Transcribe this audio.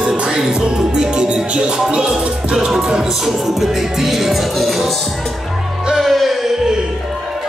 It rains on the wicked and just plus. Judgment coming soon for what they did to us. Hey!